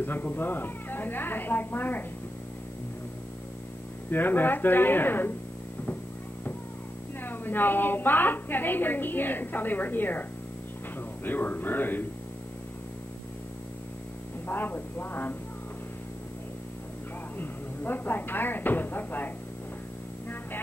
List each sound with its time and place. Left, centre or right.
0.0 s a woman's voice: left
4.1 s a woman's voice: left
7.2 s a woman's voice: left
11.2 s a woman's voice: left
14.5 s a woman's voice: left
17.4 s speech: left